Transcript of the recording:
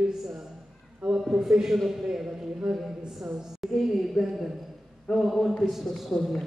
Our professional player that we have in this house, again a Ugandan, our own Peace Proscovia.